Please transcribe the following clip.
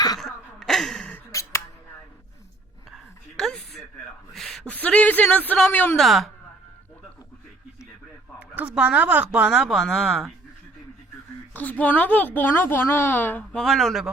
Kız. Isırayım seni, ısıramıyorum da. Kız bana bak, bana bana. Kız bana bak, bana bana. Bak hele oraya bak.